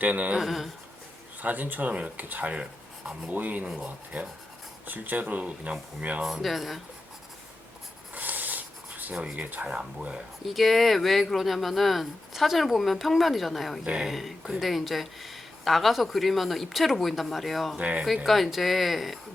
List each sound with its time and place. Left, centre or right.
0.0 s speech: right
0.3 s speech: centre
1.4 s speech: right
3.8 s speech: right
4.9 s speech: right
6.4 s speech: centre
8.1 s a sound: right
9.2 s speech: right
10.4 s speech: centre
13.8 s speech: right
14.1 s speech: centre
17.7 s speech: right
18.3 s speech: centre